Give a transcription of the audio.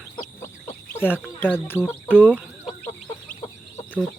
একটা, দুটো।